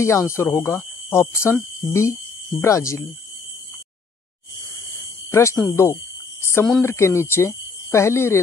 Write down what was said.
Answer होगा option B Brazil. प्रश्न 2, समुद्र के नीचे पहली रेल।